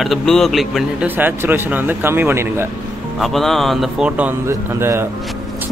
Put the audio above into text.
அடுத்து ப்ளூவை கிளிக் பண்ணிவிட்டு சேச்சுரேஷனை வந்து கம்மி பண்ணிடுங்க. அப்போ தான் அந்த ஃபோட்டோ வந்து அந்த.